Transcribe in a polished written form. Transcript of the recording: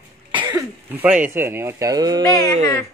Bre sơ ni, ôi chao. Be ha.